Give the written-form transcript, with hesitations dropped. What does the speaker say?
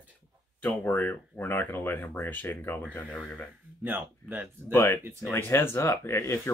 Don't worry, we're not going to let him bring a Shade and Goblin down to every event. No, but it's like heads up, if you're